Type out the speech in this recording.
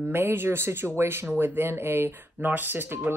Major situation within a narcissistic relationship.